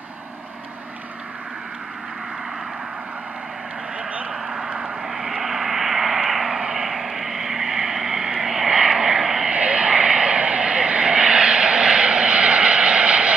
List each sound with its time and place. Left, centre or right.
4.3 s vehicle: centre
6.9 s vehicle: centre
9.5 s vehicle: right